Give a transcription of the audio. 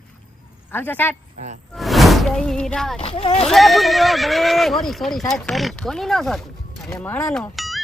આવજો સાહેબ. હા. ગઈ રાત. સોરી સોરી સાહેબ, સોરી. કોની નો છો તું? અરે માણાનો.